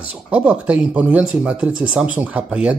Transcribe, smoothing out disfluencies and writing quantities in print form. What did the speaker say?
Obok tej imponującej matrycy Samsung HP1